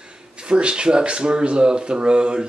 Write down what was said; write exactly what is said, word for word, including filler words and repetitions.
First truck swerves off the road.